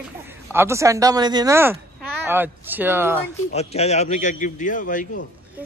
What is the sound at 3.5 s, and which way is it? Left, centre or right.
A man's voice, centre.